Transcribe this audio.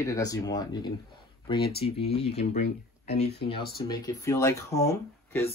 It as you want. You can bring a TV, you can bring anything else to make it feel like home, because